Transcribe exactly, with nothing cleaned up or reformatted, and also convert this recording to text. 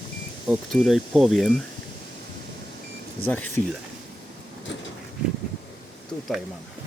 O której powiem za chwilę. Tutaj mam.